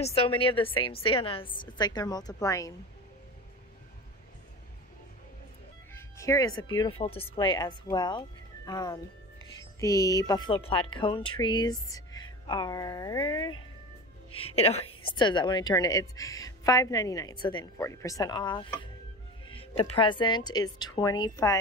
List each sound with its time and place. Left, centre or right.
0.0 s a woman's voice: left
5.9 s a woman's voice: centre